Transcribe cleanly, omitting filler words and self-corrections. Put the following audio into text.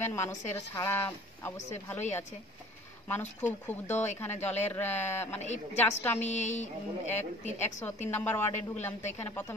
মানুষের সাড়া অবশ্যই ভালোই আছে, মানুষ খুব ক্ষুব্ধ এখানে জলের। মানে এই জাস্ট আমি এই 103 নম্বর ওয়ার্ডে ঢুকলাম, তো এখানে প্রথমে।